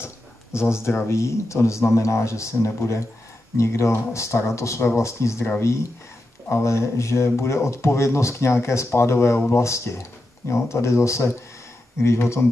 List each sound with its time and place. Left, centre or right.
0.0 s a man's voice: left
6.5 s a man's voice: left